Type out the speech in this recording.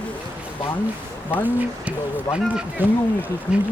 만국 공용 그 금지.